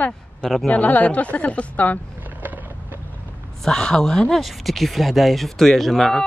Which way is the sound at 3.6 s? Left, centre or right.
Centre.